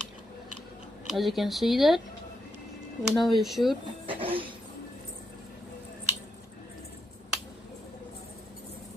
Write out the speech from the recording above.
As you can see that, whenever you shoot.